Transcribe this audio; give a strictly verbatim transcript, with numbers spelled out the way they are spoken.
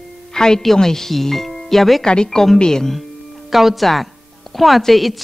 海中的鱼也欲共你讲明。九节，看这一。